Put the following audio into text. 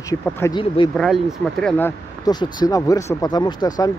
Подходили бы и брали, несмотря на то, что цена выросла, потому что, сами